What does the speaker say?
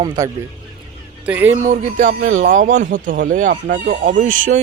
থাকবে। তো এই মুরগিতে আপনি লাভবান হতে হলে আপনাকে অবশ্যই।